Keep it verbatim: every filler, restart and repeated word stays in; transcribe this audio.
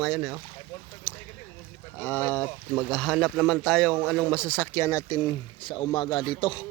Ngayon eh, oh. At maghahanap naman tayo kung anong masasakyan natin sa umaga dito.